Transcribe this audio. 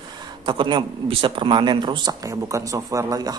Takutnya bisa permanen rusak ya, bukan software lagi.